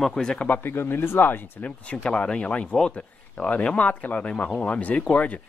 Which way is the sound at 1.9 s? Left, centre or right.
Centre.